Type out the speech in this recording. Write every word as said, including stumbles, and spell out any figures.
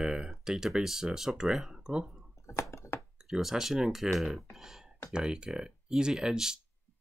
데이터베이스 소프트웨어고 그리고 사실은 그 여기 그 Easy Edge.